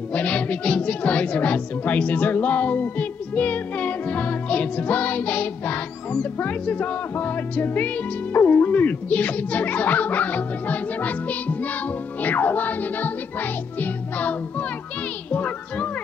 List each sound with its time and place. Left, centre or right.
0.1 s a child's voice: left